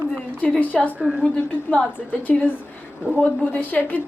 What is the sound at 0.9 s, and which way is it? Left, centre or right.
Speech, centre.